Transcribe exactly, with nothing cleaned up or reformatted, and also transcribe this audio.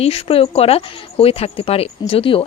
বিষ প্রয়োগ করা হয়ে থাকতে পারে। যদিও।